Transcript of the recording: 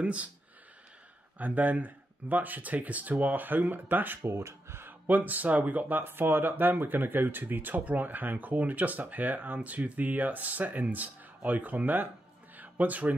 And then that should take us to our home dashboard. Once we got that fired up, then we're going to go to the top right hand corner just up here and to the settings icon there. Once we're in